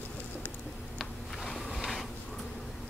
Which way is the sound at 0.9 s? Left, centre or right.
Centre.